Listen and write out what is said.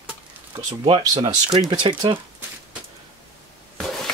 Got some wipes and a screen protector.